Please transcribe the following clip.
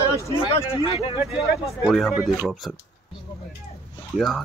और यहाँ पे देखो आप सब, यहाँ।